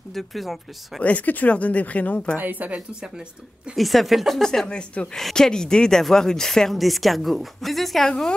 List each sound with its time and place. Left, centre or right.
0.1 s a woman's voice: centre
1.0 s speech: left
2.3 s speech: right
3.0 s speech: centre
3.7 s a woman's voice: centre
4.6 s speech: centre